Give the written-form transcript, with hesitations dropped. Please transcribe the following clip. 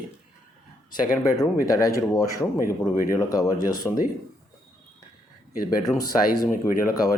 Second bedroom with attached washroom మీకు ఇప్పుడు వీడియోలో కవర్ చేస్తుంది. ఇది బెడ్రూమ్ సైజ్ మీకు వీడియోలో కవర్.